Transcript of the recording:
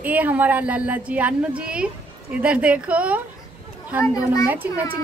ये हमारा लल्ला जी, अन्नू जी, इधर देखो, हम दोनों मैचिंग मैचिंग।